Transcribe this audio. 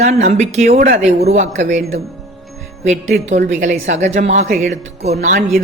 நம்பிக்கையோடு அதை உருவாக்க வேண்டும். வெற்றி தோல்விகளை சகஜமாக எடுத்துக்கோ. நான்.